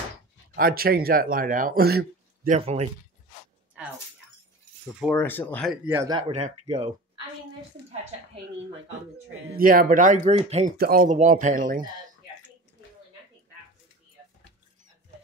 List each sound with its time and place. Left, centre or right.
0.6 s speech: right
3.8 s speech: centre
5.0 s speech: centre
5.9 s a man's voice: centre
9.6 s speech: right